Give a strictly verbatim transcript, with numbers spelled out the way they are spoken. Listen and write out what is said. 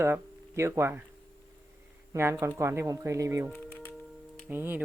ครับเยอะกว่า งานก่อนๆที่ผมเคยรีวิว นี่ดู